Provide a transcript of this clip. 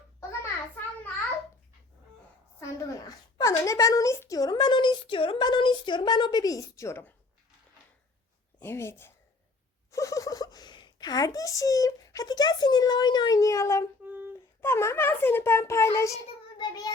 O zaman sen bunu al. Sen de bunu al. Bana ne, ben onu istiyorum, ben onu istiyorum, ben onu istiyorum, ben o bebeği istiyorum. Evet. Kardeşim, hadi gel seninle oyun oynayalım. Tamam, al seni ben paylaş. Ben de bu bebeği.